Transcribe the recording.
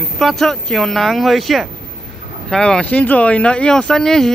发车经由南回线开往新左营的103年。